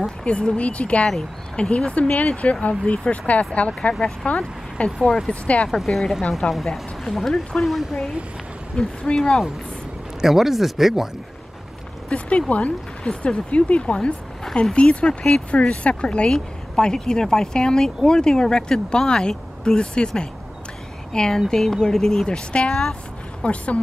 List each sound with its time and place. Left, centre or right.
0.2 s speech: centre
4.9 s speech: centre
5.3 s speech: left
5.7 s a woman's voice: centre
10.2 s speech: centre
12.1 s speech: left
13.0 s speech: centre
16.3 s speech: centre
23.4 s speech: left